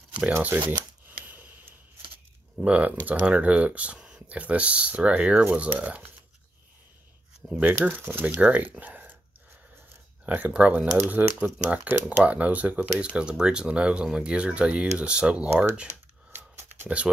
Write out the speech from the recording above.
To be honest with you. But it's 100 hooks. If this right here was bigger, it'd be great. I could probably nose hook with, I couldn't quite nose hook with these because the bridge of the nose on the gizzards I use is so large. This